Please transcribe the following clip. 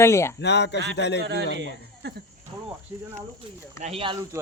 લ્યા. ના, કશું થાય લે એટલી વારમાં. થોડું ઓક્સિજન આલું કોઈ યાર. નહીં આલું.